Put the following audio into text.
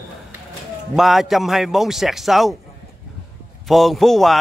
324/6, phường Phú Hòa.